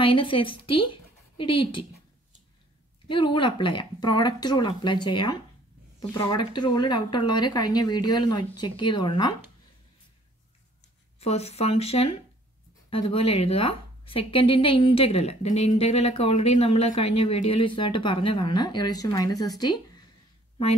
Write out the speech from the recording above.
Minus s t dt. ഈ rule apply ചെയ്യാം, product rule apply ചെയ്യാം. അപ്പോൾ product rule doubt ഉള്ളവർ കഴിഞ്ഞ വീഡിയോയിൽ ചെക്ക് ചെയ്തോളണം. ഫസ്റ്റ് ഫംഗ്ഷൻ അതുപോലെ എഴുതുക. സെക്കൻഡിന്റെ ഇൻറ്റഗ്രൽ, ഇതിന്റെ ഇൻറ്റഗ്രലൊക്കെ ഓൾറെഡി നമ്മൾ കഴിഞ്ഞ വീഡിയോയിൽ വിശദമായിട്ട് പറഞ്ഞതാണ്. E raise to minus s t.